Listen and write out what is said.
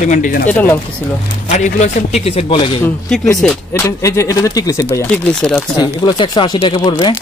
Design. এটার নাম কি ছিল? আর এগুলো হচ্ছে টিকলি সেট বলে। টিকলি সেট। এটা এই যে এটা হচ্ছে টিকলি সেট ভাইয়া। টিকলি সেট, আচ্ছা। এগুলো হচ্ছে 180 টাকা পড়বে।